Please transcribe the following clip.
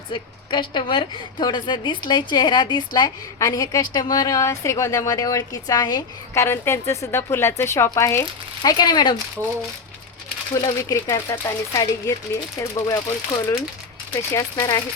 Customer थोडंसं दिसलंय, चेहरा दिसलाय आणि हे कस्टमर श्रीगोंद्यामध्ये ओळखीचं आहे, कारण त्यांचं सुद्धा फुलाचं शॉप आहे. आहे का नाही मॅडम? हो. फुलं विक्री करतात आणि साडी घेतली. तर बघूया आपण खोलून कशी असणार आहे.